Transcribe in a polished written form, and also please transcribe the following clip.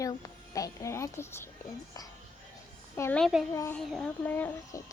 เป็ดเวลาที่เขียน แต่ไม่เป็นไรเรามา